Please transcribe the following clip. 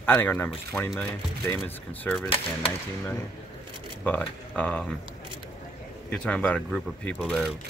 I think our number's 20 million. Damon's conservative, saying 19 million. But you're talking about a group of people that are